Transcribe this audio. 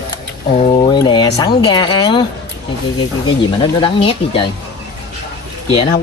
Ôi nè, sắn ra ăn. Cái gì mà nó đắng nghét gì trời. Chè nó không.